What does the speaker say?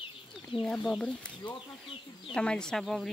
E a abóbora. O tamanho dessa abóbora.